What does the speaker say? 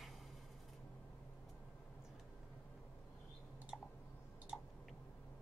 (no speech)